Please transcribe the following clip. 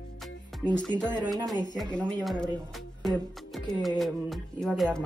Mi instinto de heroína me decía que no me llevara abrigo, que iba a quedar mal.